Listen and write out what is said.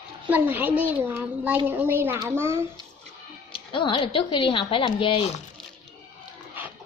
Mình hãy đi làm và nhận đi làm á. Đúng hỏi là trước khi đi học phải làm gì?